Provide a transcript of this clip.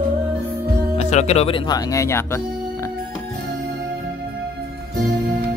Sau đó kết nối với điện thoại nghe nhạc thôi.